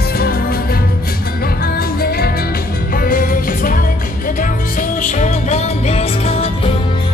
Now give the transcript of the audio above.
Nur ein Leben und nicht zwei, wär doch so schön, wenn wir's kapieren.